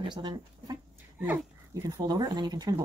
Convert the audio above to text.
Okay, so then you can fold over and then you can turn the bowl.